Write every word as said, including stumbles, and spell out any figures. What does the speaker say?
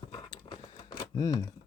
음.